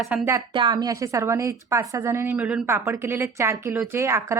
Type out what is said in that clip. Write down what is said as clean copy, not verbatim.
संध्या आत्या, आम्ही असे सर्वांनी 5-6 जणांनी मिळून पापड केलेले 4 किलोचे 11.